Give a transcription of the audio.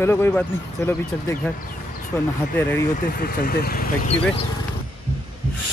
चलो कोई बात नहीं, चलो अभी चलते घर, उसको नहाते रेडी होते फिर चलते फैक्ट्री पे।